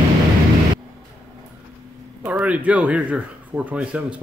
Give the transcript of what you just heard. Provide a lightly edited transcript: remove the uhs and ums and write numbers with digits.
Alrighty, Joe, here's your 427.